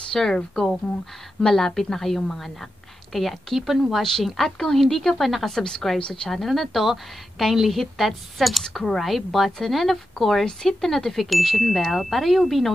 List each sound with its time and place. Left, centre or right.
0.1 s a woman's voice: centre
5.9 s a woman's voice: left
6.3 s speech: centre
10.4 s a woman's voice: centre